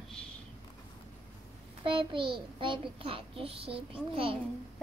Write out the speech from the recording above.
Baby, baby cat, you sleep.